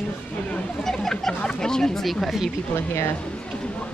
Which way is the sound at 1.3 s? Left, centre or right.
Left.